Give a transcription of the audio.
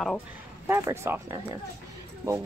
Fabric softener here. But